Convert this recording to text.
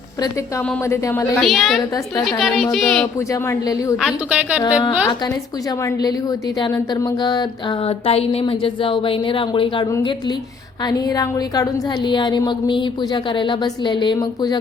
प्रत्येक कामामध्ये त्या मला हेल्प करत असतात. आणि मग पूजा मांडलेली होती. तू काय करतेस बघ? आकानेच पूजा मांडलेली होती. त्यानंतर मग ताईने म्हणजे जाऊबाईने रांगोळी काढून घेतली आणि रांगोळी काढून झाली आणि मग मी ही पूजा करायला बसलेले. मग पूजा.